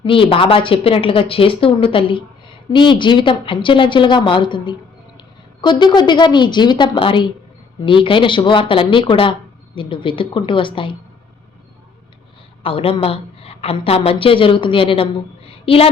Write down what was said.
నీ బాబా చెప్పినట్లుగా చేస్తూ ఉండు తల్లి. నీ జీవితం అంచెలంచెలుగా మారుతుంది. కొద్ది కొద్దిగా నీ జీవితం మారి నీకైన శుభవార్తలన్నీ కూడా నిన్ను వెతుక్కుంటూ వస్తాయి. అవునమ్మా, అంతా మంచే జరుగుతుంది అని నమ్ము. ఇలా.